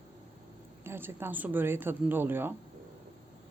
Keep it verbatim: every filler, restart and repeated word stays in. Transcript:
Gerçekten su böreği tadında oluyor.